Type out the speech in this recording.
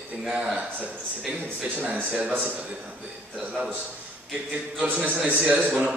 Se tenga satisfecha la necesidad básica de traslados. ¿Cuáles son esas necesidades? Bueno,